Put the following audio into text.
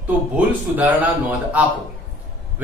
તો ભૂલ સુધારણા નોંધ આપો.